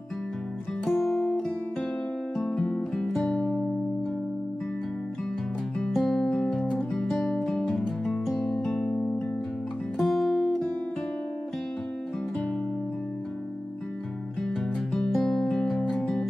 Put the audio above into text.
(no speech)